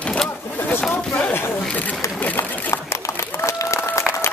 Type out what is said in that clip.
Moeten we stoppen?